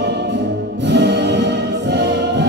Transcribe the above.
(no speech)